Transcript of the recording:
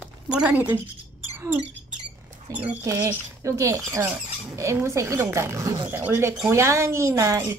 모란이들. 이렇게 요게 앵무새 이동장, 이동장. 원래 고양이나 이